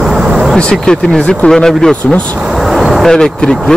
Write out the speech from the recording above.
Bisikletinizi kullanabiliyorsunuz. Elektrikli.